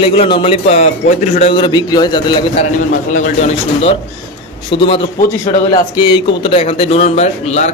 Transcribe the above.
এগুলো নর্মালি 3500 টাকা করে বিক্রি হয়, যাদের লাগবে তারা নেবেন। মাশাআল্লাহ, কোয়ালিটি অনেক সুন্দর। শুধুমাত্র 2500 টাকা হলে আজকে এই কবুতরটা এখান থেকে নুরান ভাই।